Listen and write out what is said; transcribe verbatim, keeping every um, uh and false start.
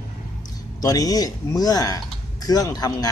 ตัวนี้เมื่อเครื่องทำงาน